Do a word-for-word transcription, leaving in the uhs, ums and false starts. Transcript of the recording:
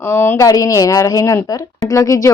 गाडीने येणार आहे नंतर. म्हटलं की.